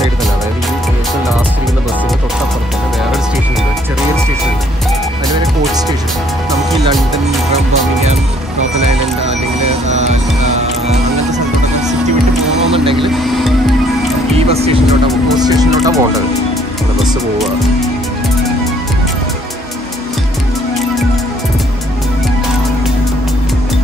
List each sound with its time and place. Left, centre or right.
12.7 s a sound: centre
13.1 s music: centre
14.3 s music: centre